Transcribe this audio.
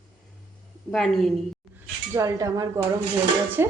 বানিয়ে নিই। জলটা আমার গরম হয়ে গেছে।